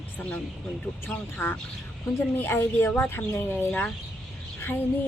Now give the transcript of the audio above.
สนับสนุนคุณทุกช่องทาง คุณจะมีไอเดียว่าทำยังไงนะ ให้หนี้